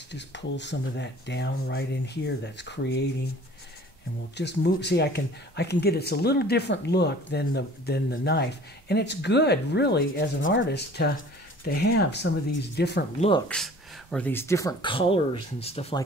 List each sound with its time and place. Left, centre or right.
0.1 s speech: left
4.4 s speech: left
13.5 s speech: centre; by 16.0 s left